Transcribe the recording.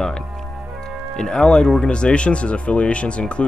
In Allied organizations, his affiliations include